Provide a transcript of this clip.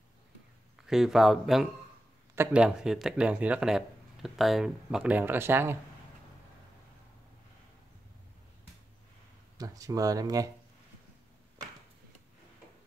Khi vào bán tắt đèn thì rất là đẹp, tay bật đèn rất là sáng nha. Xin mời anh em nghe.